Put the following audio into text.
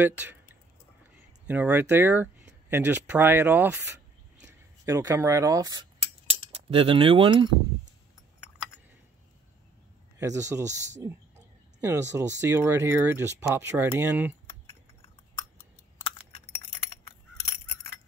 It, you know, right there, and just pry it off. It'll come right off. Then the new one has this little, you know, this little seal right here. It just pops right in.